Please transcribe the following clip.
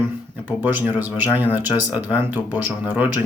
Побожні розважання на честь Адвенту Божого народження.